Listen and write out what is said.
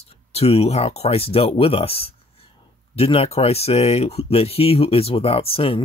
to how Christ dealt with us. Did not Christ say, let he who is without sin